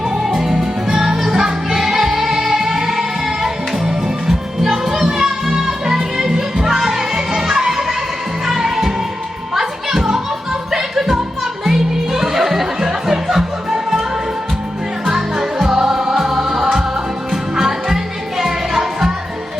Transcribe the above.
너무 착해. 영수야, 생일 축하해. 축하해, 생일 축하해. 맛있게 먹었어, 스테이크 덮밥 레이디. 7,900원. 만나서 하나님께 감사드리고.